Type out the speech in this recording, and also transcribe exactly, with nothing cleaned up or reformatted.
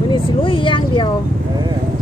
มื้อนี้สิลุยอย่างเดียว เออ